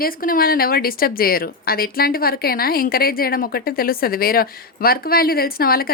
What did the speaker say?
చేసుకునే వాళ్ళని ఎవరు డిస్టర్బ్ చేయరు. అది ఎట్లాంటి వర్క్ అయినా ఎంకరేజ్ చేయడం ఒకటే తెలుస్తుంది. వేరే వర్క్ వాల్యూ తెలిసిన వాళ్ళకి.